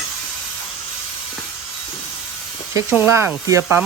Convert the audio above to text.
เช็คช่วงล่างเกียร์ปั๊ม